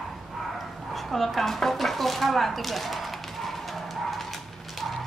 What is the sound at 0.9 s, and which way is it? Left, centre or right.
Bow-wow, centre.